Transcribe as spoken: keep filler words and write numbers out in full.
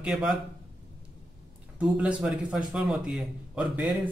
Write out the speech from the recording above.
के बाद two plus verb की फर्स्ट फॉर्म होती है और बेयर।